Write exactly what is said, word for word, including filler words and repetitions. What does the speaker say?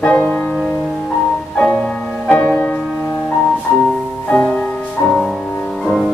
(no speech)